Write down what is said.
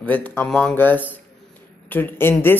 With Among Us. In this